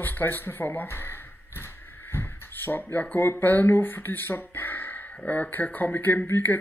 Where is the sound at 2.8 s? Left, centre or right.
Left.